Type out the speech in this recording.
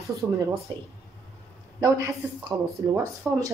تحسسه من الوصفة إيه. لو اتحسس خلاص الوصفة مش.